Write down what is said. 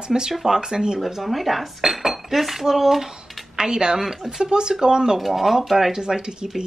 It's Mr. Fox and he lives on my desk. This little item, it's supposed to go on the wall, but I just like to keep it